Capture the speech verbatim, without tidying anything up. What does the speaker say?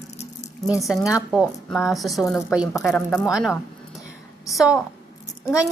Minsan nga po, masusunog pa yung pakiramdam mo, ano. So, ganyan.